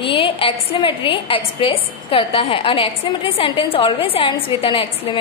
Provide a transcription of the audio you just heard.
ये exclamatory express करता है। An exclamatory sentence always ends with an.